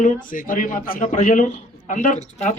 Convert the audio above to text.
మరియు మా తండ ప్రజలు అందరూ.